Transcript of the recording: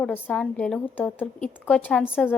थोडंसं आणलेलं होतं, तर इतकं छान.